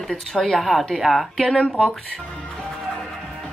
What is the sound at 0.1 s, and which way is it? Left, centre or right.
A woman's voice, centre.